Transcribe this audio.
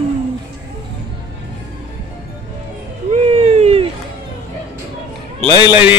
Lay Lady.